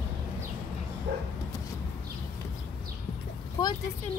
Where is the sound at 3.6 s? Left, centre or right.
Centre.